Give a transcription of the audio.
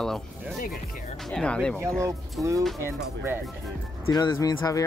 Yellow. They're gonna care. Yeah, no, they won't yellow, care. Blue, and red. Do you know what this means, Javier?